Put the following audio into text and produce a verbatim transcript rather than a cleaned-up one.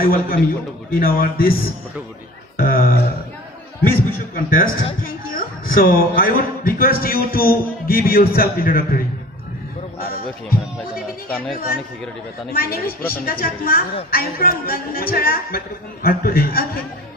I welcome you in our this uh, Miss Buisu contest. Thank you. So I would request you to give your self introductory. Good evening, everyone. My name is Ishika Chakma. I am from Gandachara. Microphone. Okay.